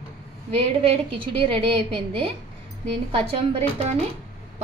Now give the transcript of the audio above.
వేడి వేడి కిచిడి రెడీ అయిపోయింది. దీన్ని కచంబరితోని.